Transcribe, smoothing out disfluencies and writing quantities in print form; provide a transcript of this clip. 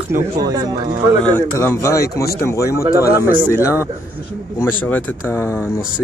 אנחנו פה עם הטרמוואי, כמו שאתם רואים אותו על המסילה, הוא משרת את הנוסעים.